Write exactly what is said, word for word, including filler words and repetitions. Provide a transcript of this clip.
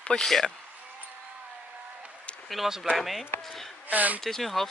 Potje. Ik ben er wel zo blij mee. Um, het is nu half.